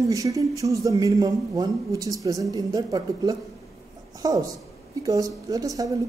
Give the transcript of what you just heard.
We shouldn't choose the minimum one which is present in that particular house, because let us have a look.